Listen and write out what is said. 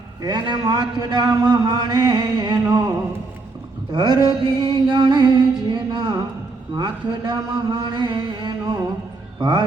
એને માથડા મહાણે એનો ધરજી ગણે, જેના માથડા મહાણે એનો.